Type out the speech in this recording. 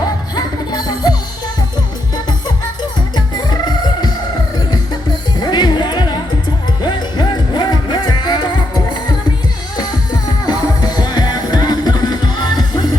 ตีหัวแล้วเหรอ เฮ้ยเฮ้ยเฮ้ยเฮ้ย